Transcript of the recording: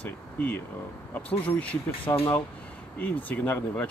И обслуживающий персонал, и ветеринарный врач.